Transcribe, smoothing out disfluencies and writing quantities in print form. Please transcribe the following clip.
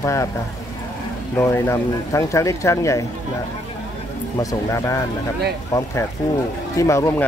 ภาพนะ โดยนำทั้งช้างเล็กช้างใหญ่นะ มาส่งหน้าบ้านนะครับ พร้อมแขกผู้ที่มาร่วมงาน